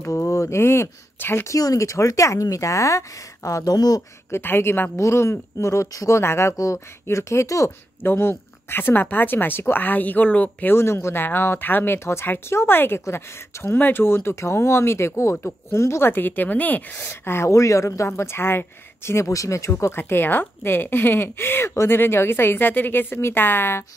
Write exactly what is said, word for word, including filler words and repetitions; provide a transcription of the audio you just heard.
네, 잘 키우는 게 절대 아닙니다. 어, 너무 그 다육이 막 무름으로 죽어나가고 이렇게 해도 너무 가슴 아파하지 마시고, 아, 이걸로 배우는구나. 어, 다음에 더 잘 키워봐야겠구나. 정말 좋은 또 경험이 되고 또 공부가 되기 때문에, 아, 올 여름도 한번 잘 지내보시면 좋을 것 같아요. 네. 오늘은 여기서 인사드리겠습니다.